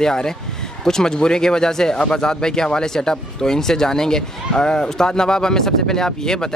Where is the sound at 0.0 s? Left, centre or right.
Centre.